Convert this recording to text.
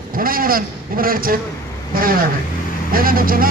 துணையுடன் இவர்கள் செய்து வருகிறார்கள். ஏனென்று சொன்னால்